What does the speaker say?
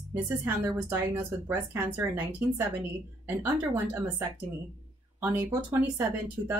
Mrs. Handler was diagnosed with breast cancer in 1970 and underwent a mastectomy. On April 27,